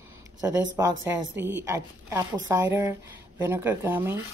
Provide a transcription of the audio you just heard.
So this box has the apple cider vinegar gummy.